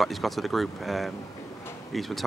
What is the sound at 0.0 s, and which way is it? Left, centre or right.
Speech, centre.